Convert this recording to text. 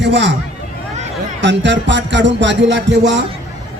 ठेवा, अंतरपाट काढून बाजूला ठेवा.